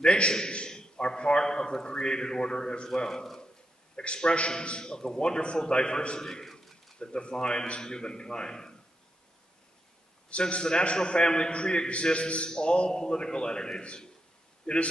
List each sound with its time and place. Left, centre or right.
0.0 s a man's voice: left
3.9 s a man's voice: left
6.4 s a sound: centre
7.0 s a man's voice: left
10.3 s a man's voice: left